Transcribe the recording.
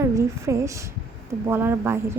Refresh তো বলার বাহিরে।